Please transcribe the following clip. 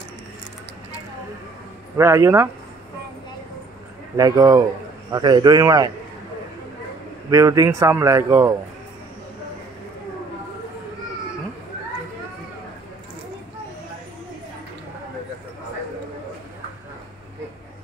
Where are you now? Lego. Okay, doing what? Building some Lego.